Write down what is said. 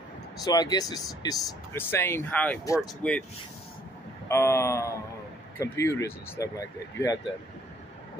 So I guess it's the same how it works with computers and stuff like that. You have to.